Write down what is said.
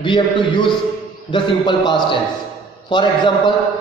We have to use the simple past tense. For example,